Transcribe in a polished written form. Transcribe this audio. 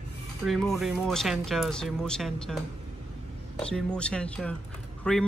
Remove, remove center, remove center, remove center.